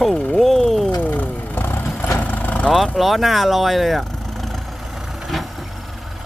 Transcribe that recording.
โอ้โห ล้อหน้าลอยเลยอ่ะ